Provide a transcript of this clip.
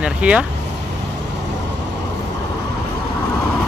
Energía.